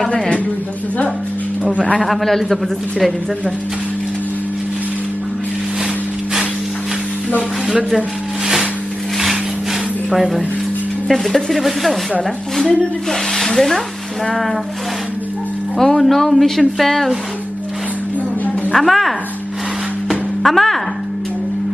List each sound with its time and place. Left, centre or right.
0.1 s a man's voice: left
2.0 s a woman's voice: centre
10.1 s a woman's voice: centre
13.1 s speech: centre
15.8 s a woman's voice: centre
18.7 s a woman's voice: centre
20.1 s music: centre